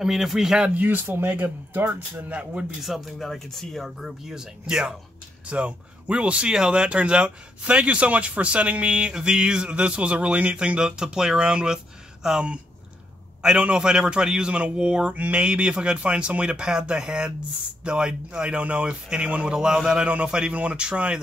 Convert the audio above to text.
I mean, if we had useful Megadarts, then that would be something that I could see our group using. Yeah. So we will see how that turns out. Thank you so much for sending me these. This was a really neat thing to play around with. I don't know if I'd ever try to use them in a war. Maybe if I could find some way to pad the heads, though I don't know if anyone would allow that. I don't know if I'd even want to try